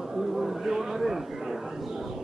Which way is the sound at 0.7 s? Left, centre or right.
Centre.